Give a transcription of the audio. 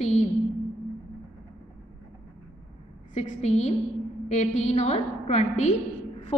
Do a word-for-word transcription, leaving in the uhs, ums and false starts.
Sixteen, eighteen और twenty.